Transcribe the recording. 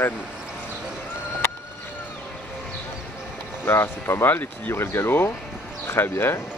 Là, c'est pas mal, équilibrer le galop. Très bien.